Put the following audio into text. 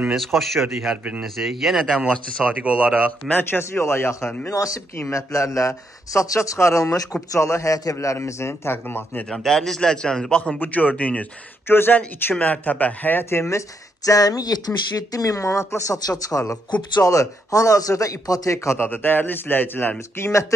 Xoş gördük hər birinizi. Yenə də əmlakçı Sadiq olaraq mərkəzi yola yaxın, münasib qiymətlərlə satışa çıxarılmış kupçalı həyət evlərimizin təqdimatını edirəm. Dəyərli izləyicilərimiz, baxın bu gördüyünüz gözəl 2 mərtəbə həyət evimiz cəmi 77 min manatla satışa çıxarılıb. Kupçalı, hal-hazırda ipotekadadır dəyərli izləyicilərimiz. Qiymətdə